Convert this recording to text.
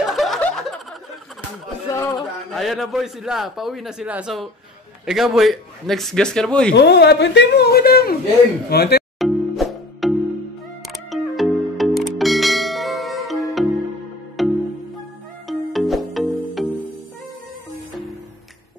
So, ayan na boy sila. Pauwi na sila. So, ikaw boy, next guest ka na boy. Oo, oh, hintay mo, okay lang. Game. Oh, hintay.